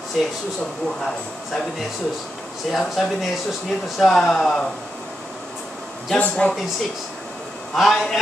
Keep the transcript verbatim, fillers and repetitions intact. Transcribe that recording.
Si Jesus ang buhay. Sabi ni Jesus. Sabi ni Jesus dito sa John fourteen six, I